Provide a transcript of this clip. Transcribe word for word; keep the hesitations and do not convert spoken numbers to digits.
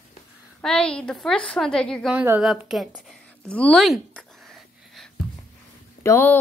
Alright, the first one that you're going to go up against, Link.